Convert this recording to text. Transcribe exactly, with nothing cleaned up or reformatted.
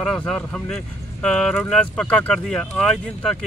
Sir हमने regularise पक्का कर दिया। आज दिन तक।